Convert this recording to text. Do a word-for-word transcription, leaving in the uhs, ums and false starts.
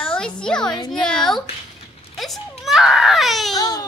No, it's yours. No, it's mine.